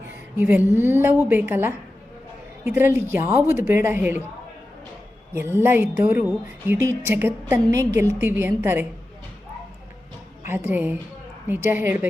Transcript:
ಇವೆಲ್ಲವೂ ಬೇಕಲ್ಲ. ಇದರಲ್ಲಿ ಯಾವುದು ಬೇಡ ಹೇಳಿ? ಎಲ್ಲ ಇದ್ದವರು ಇಡೀ ಜಗತ್ತನ್ನೇ ಗೆಲ್ತೀವಿ ಅಂತಾರೆ. ಆದರೆ ನಿಜ ಹೇಳಬೇಕು.